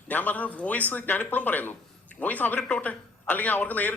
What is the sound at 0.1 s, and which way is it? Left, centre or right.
A man's voice, left.